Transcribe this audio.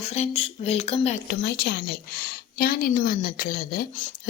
Friends, welcome back to my channel. ഞാൻ ഇന്ന് വന്നിട്ടുള്ളത്